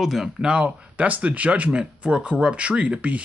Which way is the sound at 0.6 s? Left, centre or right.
Right.